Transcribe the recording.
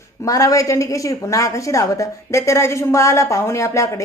मारावया चंडिकेशी पुन्हा आकाशी धावत. दैत्यराज शुंभ आला पाहुणे आपल्याकडे.